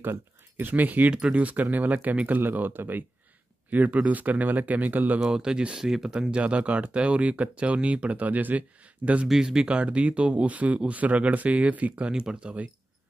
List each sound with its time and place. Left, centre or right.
0.0 s speech: right
5.2 s speech: centre
9.3 s speech: centre